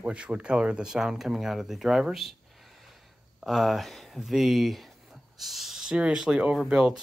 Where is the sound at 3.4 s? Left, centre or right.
Centre.